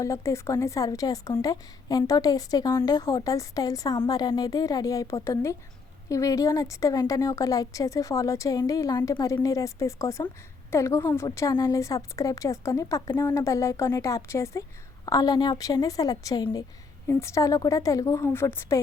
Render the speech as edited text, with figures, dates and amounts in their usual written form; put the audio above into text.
బౌల్లోకి తీసుకొని సర్వ్ చేసుకుంటే ఎంతో టేస్టీగా ఉండే హోటల్ స్టైల్ సాంబార్ అనేది రెడీ అయిపోతుంది. ఈ వీడియో నచ్చితే వెంటనే ఒక లైక్ చేసి ఫాలో చేయండి. ఇలాంటి మరిన్ని రెసిపీస్ కోసం తెలుగు హోమ్ ఫుడ్ ఛానల్ని సబ్స్క్రైబ్ చేసుకొని పక్కనే ఉన్న బెల్ ఐకాన్ని ట్యాప్ చేసి ఆల్ అనే ఆప్షన్ని సెలెక్ట్ చేయండి. ఇన్స్టాలో కూడా తెలుగు home foods page.